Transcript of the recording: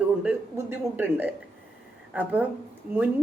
കൊണ്ട് ബുദ്ധിമുട്ടുണ്ട്. അപ്പം മുൻ.